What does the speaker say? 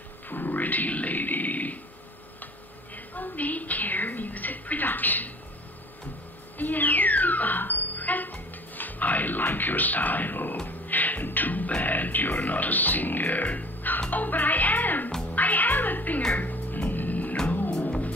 Pretty lady. Devil May Care Music Production. Beelzebub present. I like your style. Too bad you're not a singer. Oh, but I am. I am a singer. No.